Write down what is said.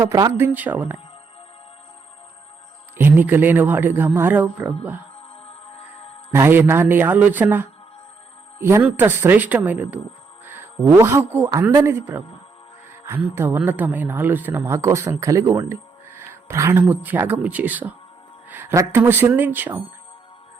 ప్రార్థించావు నాయన. ఎన్నిక లేని వాడిగా మారావు ప్రభా. నాయనా, నీ ఆలోచన ఎంత శ్రేష్టమైనదో, ఊహకు అందనిది ప్రభా. అంత ఉన్నతమైన ఆలోచన మా కోసం కలిగి ఉండి ప్రాణము త్యాగము చేశావు, రక్తము చిందించావు.